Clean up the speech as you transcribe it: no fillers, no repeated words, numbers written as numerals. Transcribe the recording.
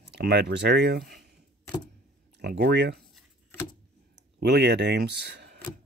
Amed Rosario, Longoria, Willy Adames,